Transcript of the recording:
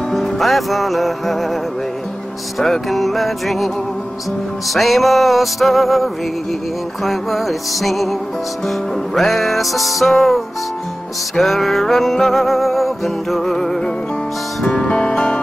Life on a highway, stuck in my dreams. Same old story, ain't quite what it seems. When restless souls discover unopened doors.